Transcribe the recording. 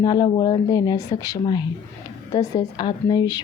वळण देण्यास सक्षम आहे. तसेच आत्मविश्वास.